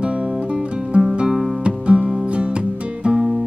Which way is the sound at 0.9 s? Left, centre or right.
Right.